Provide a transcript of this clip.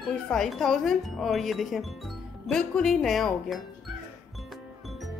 कोई 5000। और ये देखें बिल्कुल ही नया हो गया।